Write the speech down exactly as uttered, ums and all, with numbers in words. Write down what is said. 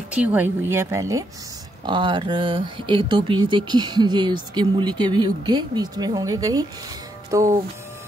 मेथी उगाई हुई है पहले, और एक दो बीज देखी ये उसके मूली के भी उगे बीच में होंगे कहीं। तो।